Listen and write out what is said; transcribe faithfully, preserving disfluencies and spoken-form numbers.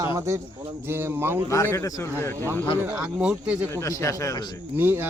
আমাদের যে মাউন্টেনের মাউন্টেনের আগ মুহূর্তে যে কপিটা শেষ হয়ে যাবে। নি-